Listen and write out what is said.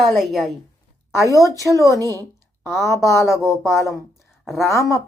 అయ్యాయి. అయోధ్యలోని ఆబాలగోపాలం రామ.